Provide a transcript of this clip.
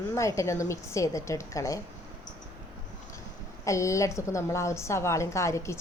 നന്നായിട്ട് തന്നെ ഒന്ന് മിക്സ് ചെയ്തിട്ട് എടുക്കണേ. എല്ലായിടത്തേക്കും നമ്മൾ ആ ഒരു സവാളയും കാര്യമൊക്കെ.